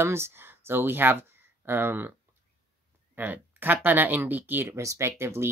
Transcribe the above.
So we have Katana and Riki respectively.